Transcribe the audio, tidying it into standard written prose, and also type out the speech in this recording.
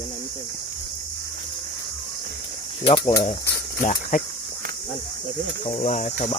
Gốc là đạt hết, không sâu.